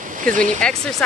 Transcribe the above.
Because when you exercise